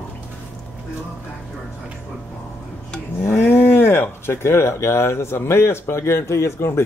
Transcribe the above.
Yeah, check that out, guys. It's a mess, but I guarantee you it's going to be